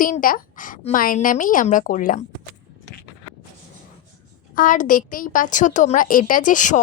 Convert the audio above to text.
দিনটা মায়ের নামেই আমরা করলাম। আর দেখতেই পাচ্ছ তোমরা, এটা যে।